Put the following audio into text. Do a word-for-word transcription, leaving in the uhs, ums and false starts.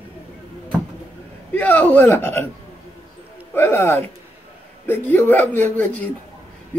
Yo, hold on. Hold on. The game we play, Bridget.